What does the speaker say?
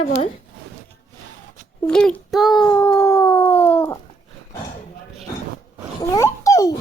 বল। দুটো।